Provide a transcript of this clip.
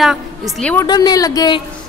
इसलिए वो डरने लग गए।